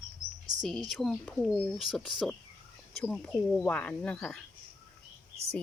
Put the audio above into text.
สีชมพูสดๆ ชมพูหวานนะคะ